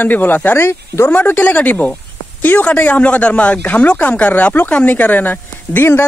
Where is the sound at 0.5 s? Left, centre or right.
Left.